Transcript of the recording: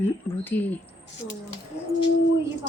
ভূতি। ওই।